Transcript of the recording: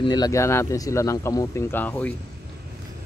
Nilagyan natin sila ng kamuting kahoy.